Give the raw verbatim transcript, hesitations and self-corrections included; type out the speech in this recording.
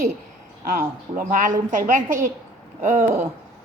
อ้าวคุณลมพาลืมใส่แว่นซะอีก เออ